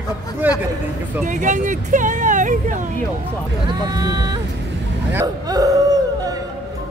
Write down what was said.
풀어야 되는데 이거. 내장이 크다. 위에 없어. 아니야.